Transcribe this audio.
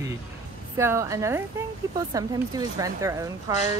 So another thing people sometimes do is rent their own cars.